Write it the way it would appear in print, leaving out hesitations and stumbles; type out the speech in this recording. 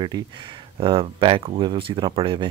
पेटी पैक हुए हुए उसी तरह पड़े हुए।